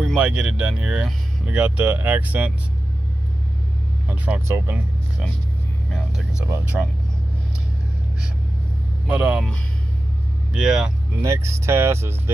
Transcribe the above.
We might get it done here. We got the Akcent. My trunk's open. I'm, you know, taking stuff out of the trunk. But yeah, next task is